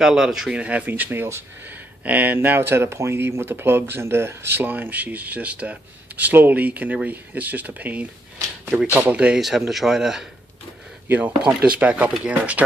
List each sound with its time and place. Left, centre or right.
0.0 s speech: centre
9.1 s speech: centre
9.4 s speech: centre
11.1 s speech: centre